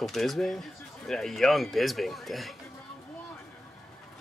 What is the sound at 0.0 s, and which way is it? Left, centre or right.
Speech, centre.